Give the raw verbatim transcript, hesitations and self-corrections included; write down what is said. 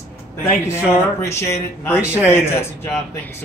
Thank, Thank you, Dan. sir. Appreciate it. Nadia, Appreciate it. Fantastic job. Thank you so